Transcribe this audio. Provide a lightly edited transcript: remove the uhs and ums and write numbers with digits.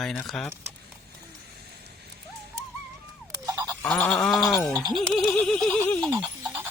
นะครับ อ้าว